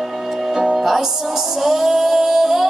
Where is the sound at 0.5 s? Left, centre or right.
Centre.